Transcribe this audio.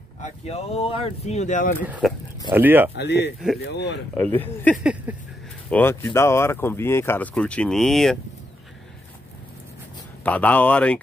Aqui é o arzinho dela ali. Ali, ó. Ali é o ouro. Ali. Ó, que da hora a combinha, hein, cara. As cortininhas. Tá da hora, hein.